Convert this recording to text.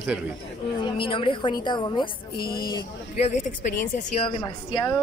Servir. Mi nombre es Juanita Gómez y creo que esta experiencia ha sido demasiado.